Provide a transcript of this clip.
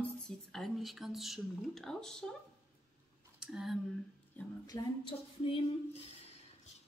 Sieht es eigentlich ganz schön gut aus schon. Ja, mal einen kleinen Topf nehmen.